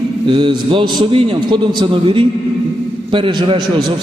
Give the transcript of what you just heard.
З благословінням, входом в цей новий рік, переживеш його зовсім.